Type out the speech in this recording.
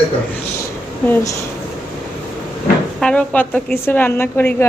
আরো কত কিছু রান্না করি গো।